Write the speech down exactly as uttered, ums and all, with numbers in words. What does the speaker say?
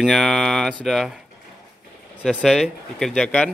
Sudah selesai dikerjakan.